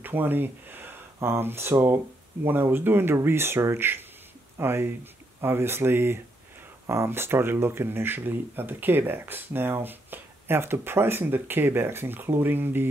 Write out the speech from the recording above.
20. So when I was doing the research, I obviously started looking initially at the Cabex. Now, after pricing the Cabex, including the